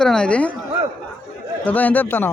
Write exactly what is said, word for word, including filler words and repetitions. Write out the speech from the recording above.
ఇది దాదా ఎంత చెప్తాను?